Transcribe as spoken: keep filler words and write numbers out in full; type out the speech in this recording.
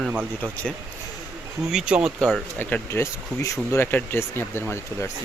মাল, যেটা হচ্ছে খুবই চমৎকার একটা ড্রেস, খুবই সুন্দর একটা ড্রেস নিয়ে আপনাদের মাঝে চলে আসছি।